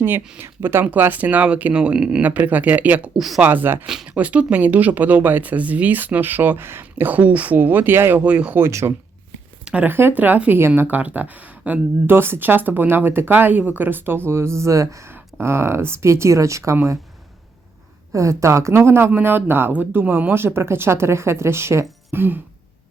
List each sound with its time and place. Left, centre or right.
0.3 s speech: right
3.2 s speech: centre
3.4 s speech: right
3.8 s speech: centre
8.6 s speech: right
9.6 s speech: centre; by 16.7 s right
18.1 s speech: right